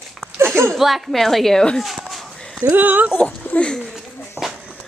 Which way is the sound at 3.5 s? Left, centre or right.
Left.